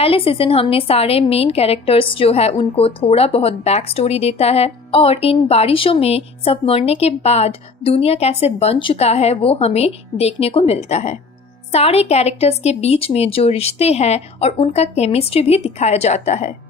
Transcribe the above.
पहले सीजन हमने सारे मेन कैरेक्टर्स जो है उनको थोड़ा बहुत बैक स्टोरी देता है और इन बारिशों में सब मरने के बाद दुनिया कैसे बन चुका है वो हमें देखने को मिलता है। सारे कैरेक्टर्स के बीच में जो रिश्ते हैं और उनका केमिस्ट्री भी दिखाया जाता है।